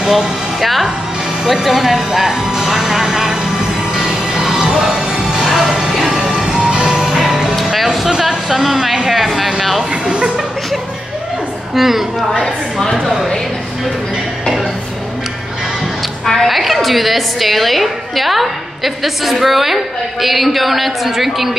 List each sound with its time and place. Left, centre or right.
0.0 s speech: centre
1.4 s music: centre; by 7.0 s right
7.0 s music: centre
7.7 s a sound: centre
8.2 s a woman's voice: centre
10.0 s a sound: right
11.7 s a woman's voice: centre
16.3 s a woman's voice: centre